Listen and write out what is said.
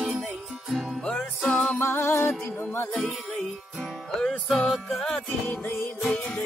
नै वर्षमा दिनमा लै लै हर्षका दिनै लै।